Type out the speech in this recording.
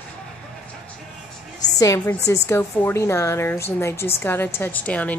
San Francisco 49ers, and they just got a touchdown in.